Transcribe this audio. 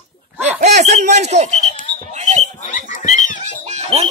Hey, send mine ko.